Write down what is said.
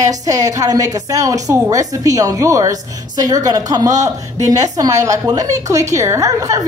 Hashtag how to make a sandwich food recipe on yours, so you're gonna come up. Then that's somebody like, well, let me click here. Her